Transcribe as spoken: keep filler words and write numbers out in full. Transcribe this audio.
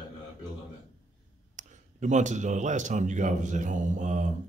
And uh, build on that. Domantas, the last time you guys was at home, um,